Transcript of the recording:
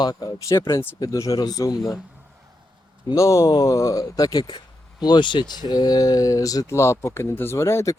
Взагалі, в принципі, дуже розумна. Но так як площадь житла поки не дозволяє таку.